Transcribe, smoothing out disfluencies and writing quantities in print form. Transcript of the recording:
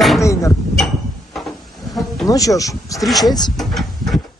Контейнер. Ну что ж, встречайте.